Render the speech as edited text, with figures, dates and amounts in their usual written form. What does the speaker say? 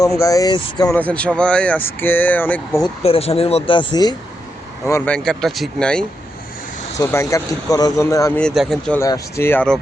Guys, কেমন আছেন সবাই? আজকে অনেক বহুত পেরেশানির মধ্যে আছি। আমার ব্যাংকারটা ঠিক নাই। সো ব্যাংকার ঠিক করার জন্য আমি দেখেন চলে আসছি আরব।